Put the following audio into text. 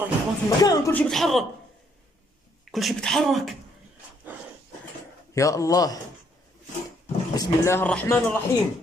في المكان، كل شيء بيتحرك، كل شيء بيتحرك. يا الله، بسم الله الرحمن الرحيم.